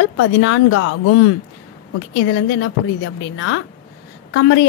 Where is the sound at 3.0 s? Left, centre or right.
Left.